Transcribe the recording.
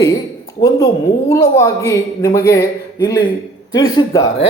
ಒಂದು ಮೂಲವಾಗಿ ನಿಮಗೆ ಇಲ್ಲಿ ತಿಳಿಸಿದ್ದಾರೆ.